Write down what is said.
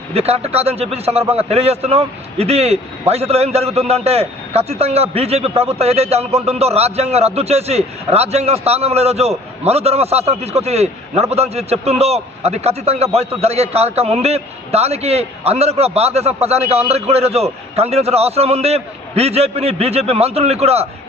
ఇది కరెక్ట్ కాదని చెప్పి సందర్భంగా తెలియజేస్తున్నాం. ఇది భవిష్యత్తులో ఏం జరుగుతుందంటే ఖచ్చితంగా బీజేపీ ప్రభుత్వం ఏదైతే అనుకుంటుందో రాజ్యాంగం రద్దు చేసి రాజ్యాంగం స్థానంలో ఈరోజు మనుధర్మ శాస్త్రం తీసుకొచ్చి నడుపుదని చెప్తుందో అది ఖచ్చితంగా భవిష్యత్తులో జరిగే కార్యక్రమం ఉంది. దానికి అందరూ కూడా భారతదేశం ప్రజానికం అందరికీ కూడా ఈరోజు ఖండించడం అవసరం ఉంది. బీజేపీని, బీజేపీ మంత్రుల్ని కూడా.